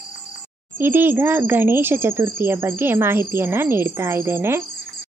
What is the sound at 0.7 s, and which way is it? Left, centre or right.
Speech, right.